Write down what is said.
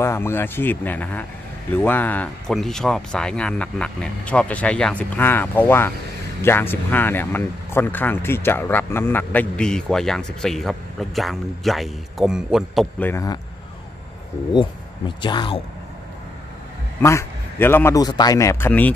ว่ามืออาชีพเนี่ยนะฮะหรือว่าคนที่ชอบสายงานหนักๆเนี่ยชอบจะใช้ยาง 15 เพราะว่ายาง 15 เนี่ยมันค่อนข้างที่จะรับน้ำหนักได้ดีกว่ายาง 14 ครับแล้วยางมันใหญ่กลมอ้วนตุบเลยนะฮะ โหไม่เจ้า มาเดี๋ยวเรามาดูสไตล์แหนบคันนี้